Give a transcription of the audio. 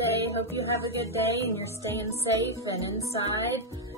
Hope you have a good day and you're staying safe and inside.